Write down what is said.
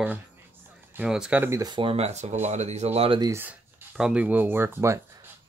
You know, it's got to be the formats of a lot of these. A lot of these probably will work, but